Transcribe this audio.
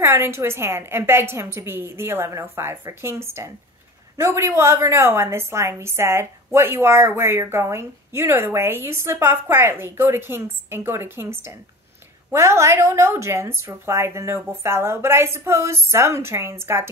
Crown into his hand and begged him to be the 11:05 for Kingston. "Nobody will ever know on this line," we said, "what you are or where you're going. You know the way. You slip off quietly, go to Kingston. "Well, I don't know, gents," replied the noble fellow, "but I suppose some train's got to